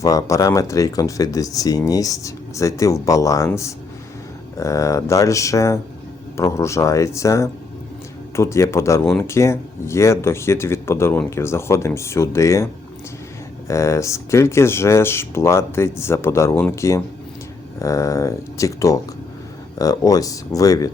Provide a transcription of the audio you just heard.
В параметри і конфіденційність, зайти в баланс. Далі прогружається. Тут є подарунки, є дохід від подарунків. Заходимо сюди. Скільки же ж платить за подарунки TikTok? Ось вивід.